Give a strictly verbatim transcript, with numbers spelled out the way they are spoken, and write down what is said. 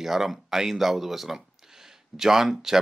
அதிகாரம் ஐந்தாவது வசனம். John.